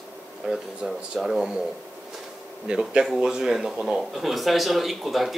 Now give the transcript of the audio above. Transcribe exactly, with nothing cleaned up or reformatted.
ありがとうございます。じゃああれはもうね、ろっぴゃくごじゅうえんのこの最初のいっこだけ。